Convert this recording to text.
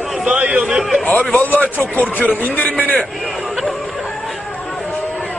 Daha iyi oluyor. Abi vallahi çok korkuyorum. İndirin beni.